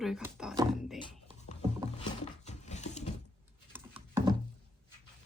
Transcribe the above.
갔다 왔는데.